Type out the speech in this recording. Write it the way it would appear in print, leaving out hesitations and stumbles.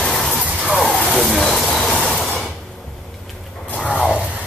Oh, goodness. Wow.